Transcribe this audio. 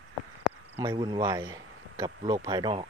ไม่วุ่นวายกับโลกภายนอก